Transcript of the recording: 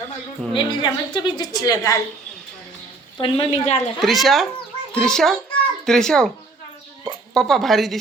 मम्मीला म्हणजे बी दिसलं गाल, पण मम्मी गाल. त्रिशा, त्रिशा, त्रिशा, पप्पा भारी.